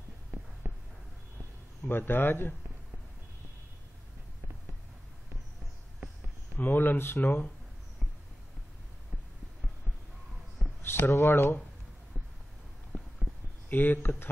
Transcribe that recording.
બધા જ મોલ અંશનો સરવાળો એક.